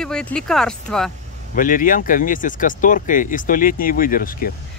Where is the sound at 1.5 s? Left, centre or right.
Left.